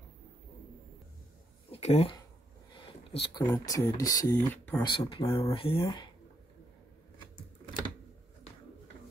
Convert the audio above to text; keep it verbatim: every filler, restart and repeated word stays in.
Okay, let's connect the D C power supply over here.